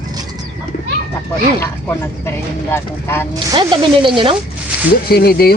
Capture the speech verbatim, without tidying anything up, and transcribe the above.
Tapos na ako nagperinda kong kanin. Ano tabi nila niyo nang? Hindi, sili di.